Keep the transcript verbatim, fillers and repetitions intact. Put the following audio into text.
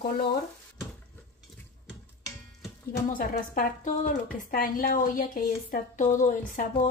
Color. Y vamos a raspar todo lo que está en la olla, que ahí está todo el sabor.